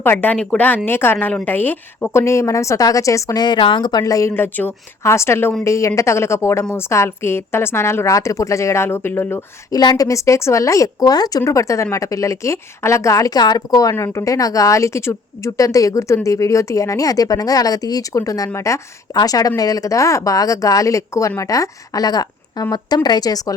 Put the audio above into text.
పడ్డానికి కూడా అన్ని కారణాలు ఉంటాయి. కొన్ని మనం స్వతహాగా చేసుకునే రాంగ్ పనులు అయి ఉండొచ్చు. హాస్టల్లో ఉండి ఎండ తగలకపోవడము, స్కాల్ఫ్కి తల స్నానాలు రాత్రిపూట్ల చేయడాలు పిల్లలు, ఇలాంటి మిస్టేక్స్ వల్ల ఎక్కువ చుండ్రు పడుతుంది అనమాట పిల్లలకి. అలా గాలికి ఆర్పుకో అని అంటుంటే నా గాలికి జుట్టు అంతా ఎగురుతుంది, వీడియో తీయనని అదే పనిగా అలాగ తీయించుకుంటుంది అనమాట. ఆషాఢం నెలలు కదా, బాగా గాలిలు ఎక్కువ అనమాట. అలాగా మొత్తం డ్రై చేసుకోవాలి.